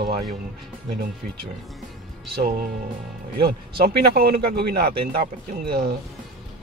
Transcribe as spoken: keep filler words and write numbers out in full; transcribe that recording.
Yung ganung feature. So, yun. So, ang pinakaunang gagawin natin, dapat yung uh,